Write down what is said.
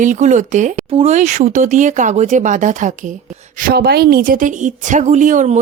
গুলোতে পুরোই সুতো দিয়ে কাগজে বাঁধা থাকে। সবাই নিজেদের ইচ্ছাগুলি ওর।